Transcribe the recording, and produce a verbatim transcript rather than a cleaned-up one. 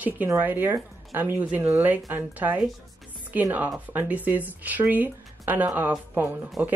Chicken right here. I'm using leg and thigh, skin off, and this is three and a half pound. Okay.